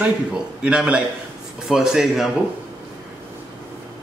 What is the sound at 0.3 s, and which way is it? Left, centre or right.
A man's voice, centre.